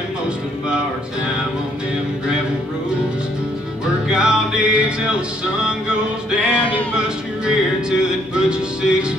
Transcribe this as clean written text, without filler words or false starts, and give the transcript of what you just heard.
Most of our time on them gravel roads. Work all day till the sun goes down. You bust your ear till it puts you 6